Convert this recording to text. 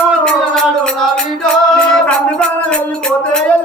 నీ తండ్రి ప్రాణం వెళ్ళిపోతే.